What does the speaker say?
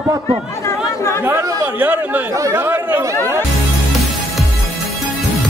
Kapatma. Yarın var, yarın dayı. Yarın var.